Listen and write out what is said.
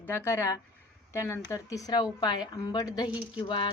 करा. त्यानंतर तिसरा उपाय, आंबट दही किंवा